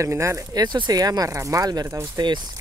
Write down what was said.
Terminar. Esto se llama ramal, ¿verdad? Ustedes.